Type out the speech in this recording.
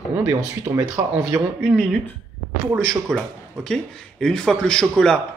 Et ensuite, on mettra environ une minute pour le chocolat. Ok? Et une fois que le chocolat